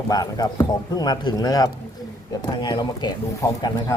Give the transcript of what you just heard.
บาทนะครับ ของเพิ่งมาถึงนะครับ เดี๋ยวถ้าไงเรามาแกะดูพร้อมกันนะครับ